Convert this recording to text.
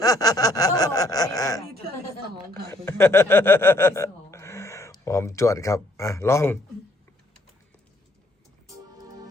นี่เทื่อที่สองค่ะคุณพ่อที่สอง พร้อมจวดครับ อ่ะ ลอง